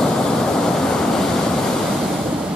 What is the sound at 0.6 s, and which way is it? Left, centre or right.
Waves, centre.